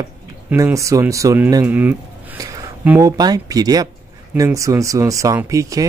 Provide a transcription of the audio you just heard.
1001 မူဝ်ႇပၢႆး PDF 1002 PK